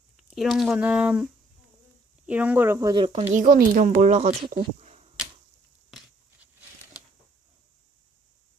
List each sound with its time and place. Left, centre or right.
0.2 s speech: centre
3.3 s speech: right